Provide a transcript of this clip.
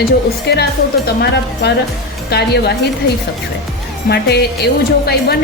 જો ઉશ્કેરાશો તો તમારા પર કાર્યવાહી થઈ શકશે. માટે એવું જો કંઈ બને.